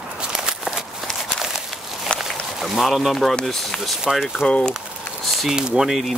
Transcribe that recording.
The model number on this is the Spyderco C189.